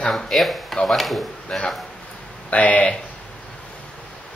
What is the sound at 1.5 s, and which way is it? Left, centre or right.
Speech, left.